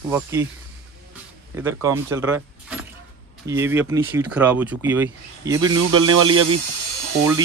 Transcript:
बाकी इधर काम चल रहा है। ये भी अपनी शीट ख़राब हो चुकी है भाई, ये भी न्यू डलने वाली है, अभी खोल दी।